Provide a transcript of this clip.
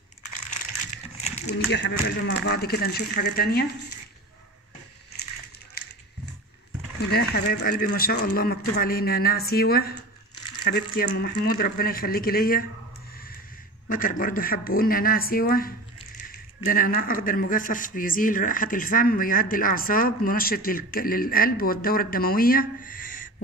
ونيجي يا حبايب قلبي مع بعض كده نشوف حاجة تانية. وده يا حبايب قلبي ما شاء الله مكتوب عليه نعناع سيوة. حبيبتي يا ام محمود ربنا يخليكي ليا. مطر برضو حبوه نعناع سيوة. ده نعناع أخضر مجفف بيزيل رائحة الفم ويهدي الأعصاب، منشط للقلب والدورة الدموية.